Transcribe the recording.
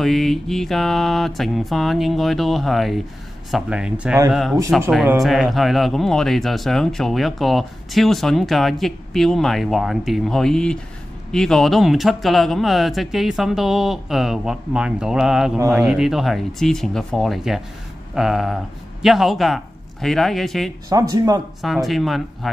佢依家剩翻應該都係十零隻啦，係好少數十零隻係啦。咁我哋就想做一個超筍價益錶迷橫掂去依個都唔出㗎啦。咁啊，隻機芯都買唔到啦。咁啊，呢啲都係之前嘅貨嚟嘅。一口價皮帶幾錢？ 3000蚊。 3000蚊係。